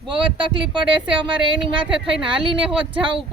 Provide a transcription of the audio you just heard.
બહુ જ તકલીફ પડે છે અમારે, એની માથે થઈને હાલીને હોત જવું.